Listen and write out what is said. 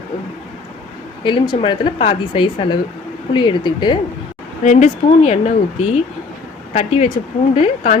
எலுமிச்சம்பழத்தில் பாதி சைஸ் அளவு புளி எடுத்துக்கிட்டு 2 ஸ்பூன் எண்ணெய் ஊற்றி தட்டி வச்ச பூண்டு, காஞ்ச.